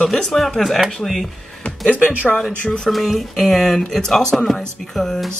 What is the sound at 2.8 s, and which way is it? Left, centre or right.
Speech, centre.